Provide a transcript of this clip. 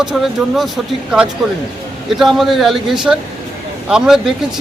বছরের জন্য সঠিক কাজ করেনি, এটা আমাদের অ্যালিগেশন। আমরা দেখেছি।